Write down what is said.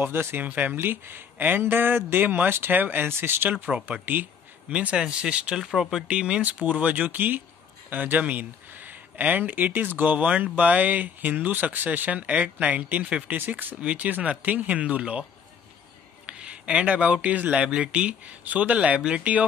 Of the same family, and they must have ancestral property. Means ancestral property means पूर्वजों की जमीन. And it is governed by Hindu Succession Act 1956, which is nothing Hindu law. And about its liability, so the liability of